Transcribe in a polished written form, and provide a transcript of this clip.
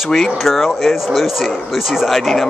Sweet girl is Lucy. Lucy's ID number.